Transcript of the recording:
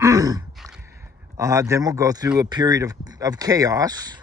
Then we'll go through a period of chaos.